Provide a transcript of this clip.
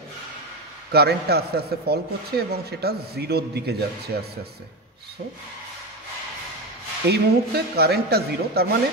কারেন্টটা আস্তে আস্তে ফল করছে এবং সেটা জিরোর দিকে যাচ্ছে আস্তে আস্তে। সো এই মুহূর্তে কারেন্টটা জিরো, তার মানে।